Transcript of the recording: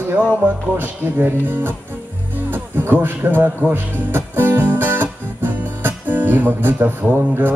Окошке горит, и кошка на окошке, и магнитофон говорит.